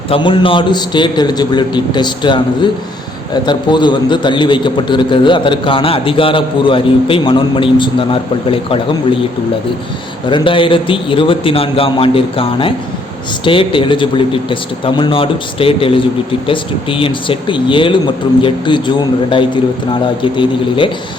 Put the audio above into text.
Tamil Nadu state eligibility test ஆனது தற்போது தள்ளி வைக்கப்பட்டிருக்கிறது. அதற்கான அதிகாரப்பூர்வ அறிவிப்பை மனோன்மணியம் சுந்தரனார் பல்கலைக்கழகம் வெளியிட்டுள்ளது. 2024ஆம் ஆண்டிற்கான State Eligibility Test, Tamil Nadu State Eligibility Test TN SET 7 மற்றும் 8 ஜூன் 2024 ஆகிய தேதிகளிலே.